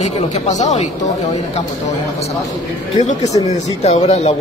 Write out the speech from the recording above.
Dije que lo que ha pasado y todo quedó ahí en el campo, todo bien, no pasa nada. ¿Qué es lo que se necesita ahora? La